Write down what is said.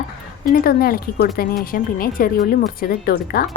എന്നിട്ടൊന്ന് ഇളക്കി കൊടുത്തതിന് ശേഷം പിന്നെ ചെറിയുള്ളി മുറിച്ചത് ഇട്ട് കൊടുക്കുക.